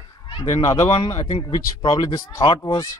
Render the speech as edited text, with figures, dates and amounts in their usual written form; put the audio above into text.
Then other one, I think, which probably this thought was